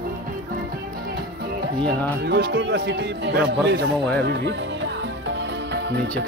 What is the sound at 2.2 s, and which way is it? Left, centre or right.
Speech, right.